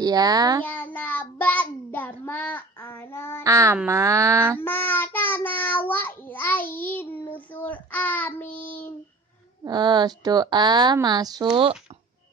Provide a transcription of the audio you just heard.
Ya. Ama. Amatana wa ilaihin nusur. Amin. Terus doa masuk.